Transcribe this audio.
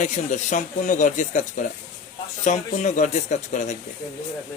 অনেক সুন্দর, সম্পূর্ণ গর্জিয়াস কাজ করা, সম্পূর্ণ গর্জিয়াস কাজ করা থাকবে।